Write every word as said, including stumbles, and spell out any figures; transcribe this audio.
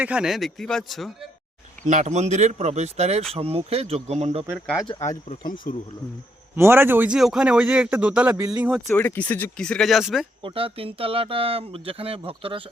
এখানে দেখতেই পাচ্ছ। নাট মন্দিরের প্রবেশদ্বারের সম্মুখে যজ্ঞমণ্ডপের কাজ আজ প্রথম শুরু হলো। মহারাজ, ওই যে ওখানে ওই যে একটা দোতলা বিল্ডিং হচ্ছে, ওইটা কিসের কিসের কাজে আসবে? ওটা তিনতলাটা যেখানে ভক্তরা।